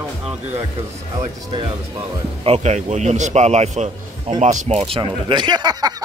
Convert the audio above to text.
I don't do that because I like to stay out of the spotlight. Okay, well, you're in the spotlight on my small channel today.